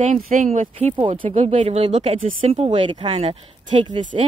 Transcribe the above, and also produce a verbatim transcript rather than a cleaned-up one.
Same thing with people. It's a good way to really look at it. It's a simple way to kind of take this in.